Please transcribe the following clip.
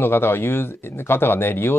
の方がね、利用